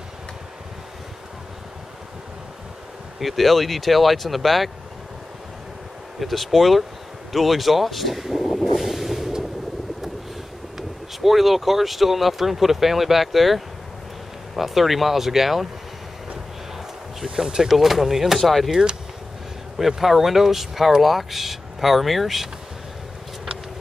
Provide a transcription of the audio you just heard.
You get the LED taillights in the back. You get the spoiler, dual exhaust. Sporty little car, still enough room to put a family back there. About 30 miles a gallon. So we come take a look on the inside here. We have power windows, power locks, power mirrors.